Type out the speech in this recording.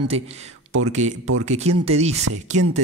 Porque ¿quién te dice? ¿Quién te